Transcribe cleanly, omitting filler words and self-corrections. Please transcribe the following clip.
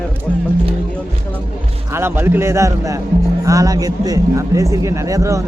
நான்லாம் பல்கிலே தான் இருந்தேன். நான்லாம் கெத்து. நான் பிரேசிலுக்கே நிறைய தடவை வந்து.